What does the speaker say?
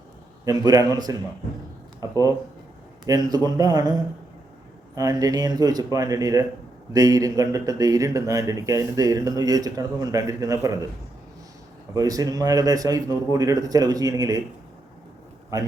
എമ്പുരാൻ എന്ന് പറഞ്ഞ സിനിമ. അപ്പോൾ എന്തുകൊണ്ടാണ് ആന്റണി എന്ന് ചോദിച്ചപ്പോൾ ആന്റണിയുടെ ധൈര്യം കണ്ടിട്ട്, ധൈര്യം ഉണ്ടെന്ന് ആന്റണിക്ക് അതിന് ധൈര്യം ഉണ്ടെന്ന് വിചാരിച്ചിട്ടാണ് ഇപ്പോൾ മിണ്ടാണ്ടിരിക്കുന്നത് പറഞ്ഞത്. അപ്പോൾ ഈ സിനിമ ഏകദേശം 200 കോടിയുടെ അടുത്ത് ചിലവ് ചെയ്യണമെങ്കിൽ.